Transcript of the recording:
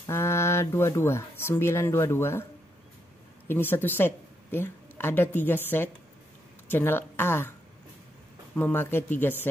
22 922. Ini satu set ya. Ada 3 set. Channel A memakai 3 set.